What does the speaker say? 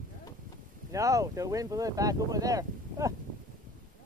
No, the wind blew it back over there.